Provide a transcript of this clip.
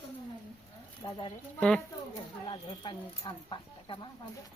दादा रे, एक गिलास हे पानी छान 5 टका मा।